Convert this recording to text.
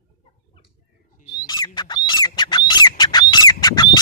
Si Rina, dapat.